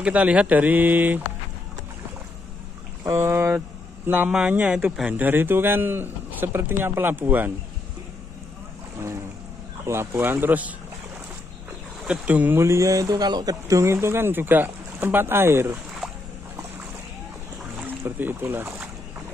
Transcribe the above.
Kita lihat dari namanya itu bandar itu kan sepertinya pelabuhan. Pelabuhan, terus Kedungmulyo itu, kalau kedung itu kan juga tempat air. Seperti itulah.